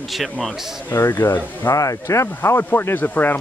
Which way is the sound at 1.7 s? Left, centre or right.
Left.